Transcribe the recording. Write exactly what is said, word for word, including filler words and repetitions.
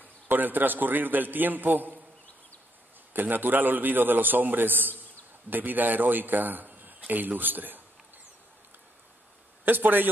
Con el transcurrir del tiempo que el natural olvido de los hombres de vida heroica e ilustre. Es por ello.